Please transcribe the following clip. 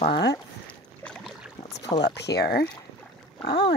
But let's pull up here. Oh,